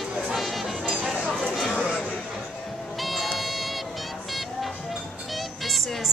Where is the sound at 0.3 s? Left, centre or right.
Centre.